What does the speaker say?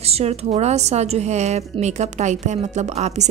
Texture थोड़ा सा जो है मेकअप टाइप है, मतलब आप इसे।